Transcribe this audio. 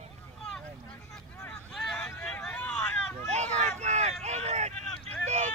Over it, Black! Over it! Move.